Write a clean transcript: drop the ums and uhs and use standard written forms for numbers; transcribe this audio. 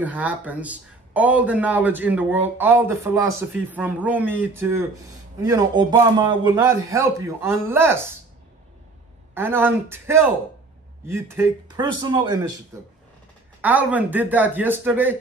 Happens, all the knowledge in the world, all the philosophy from Rumi to, you know, Obama will not help you unless and until you take personal initiative. Alvin did that yesterday.